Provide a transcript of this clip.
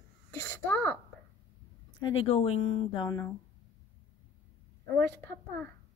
Just stop. Are they going down now? Where's Papa?